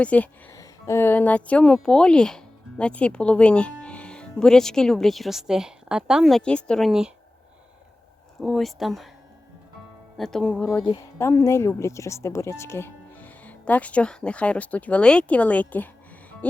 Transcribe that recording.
Друзі, на цьому полі, на цій половині, бурячки люблять рости, а там на тій стороні, ось там, на тому городі, там не люблять рости бурячки. Так що нехай ростуть великі-великі. І